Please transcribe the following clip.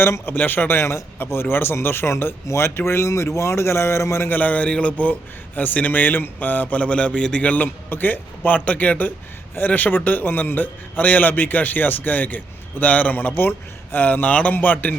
അഭിലാഷേട്ടയാണ്. അപ്പോൾ ഒരുപാട് സന്തോഷമുണ്ട്. മൂവാറ്റുപുഴയിൽ നിന്ന് ഒരുപാട് കലാകാരന്മാരും കലാകാരികളും ഇപ്പോൾ സിനിമയിലും പല പല വേദികളിലും ഒക്കെ പാട്ടൊക്കെ ആയിട്ട് രക്ഷപ്പെട്ട് വന്നിട്ടുണ്ട്. അറിയാലോ, അബീക്ക ഷിയാസ്കായൊക്കെ ഉദാഹരണമാണ്. അപ്പോൾ നാടൻ പാട്ടിന്റെ.